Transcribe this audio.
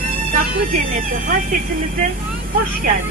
Saklı Cenneti Halfeti'mize hoş geldiniz.